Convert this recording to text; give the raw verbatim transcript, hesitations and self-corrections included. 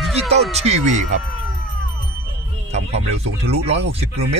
ดิจิตอลทีวีครับ ทำความเร็วสูงทะลุ หนึ่งร้อยหกสิบ กิโลเมตร